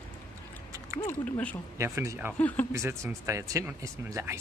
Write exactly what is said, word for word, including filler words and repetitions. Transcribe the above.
Ja, gute Mischung. Ja, finde ich auch. Wir setzen uns da jetzt hin und essen unser Eis.